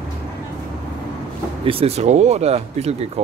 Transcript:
Ist es roh oder ein bisschen gekocht?